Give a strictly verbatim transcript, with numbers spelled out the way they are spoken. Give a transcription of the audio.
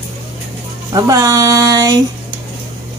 Bye-bye!